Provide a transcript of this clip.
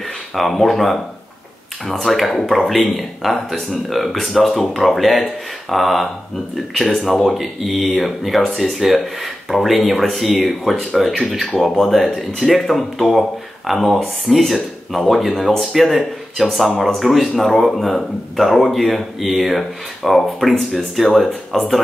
Можно назвать как управление, да? То есть государство управляет через налоги. И мне кажется, если правление в России хоть чуточку обладает интеллектом, то оно снизит налоги на велосипеды, тем самым разгрузит на дороги и, в принципе, сделает,